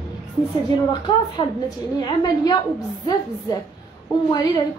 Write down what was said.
السنيسه ديالو راه قاصحة البنات، يعني عملية وبزاف بزاف. ام وليد عليكم.